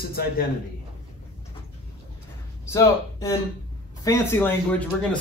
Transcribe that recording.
Its identity. So in fancy language, we're going to